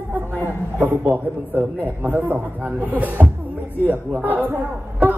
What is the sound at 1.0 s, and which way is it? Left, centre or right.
A man's voice, right.